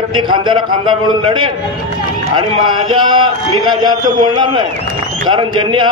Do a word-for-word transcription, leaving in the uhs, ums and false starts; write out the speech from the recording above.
खांद्याला खांदा मिळून लढेल. आणि माझ्या मी काय जास्त बोलणार नाही, कारण ज्यांनी हा.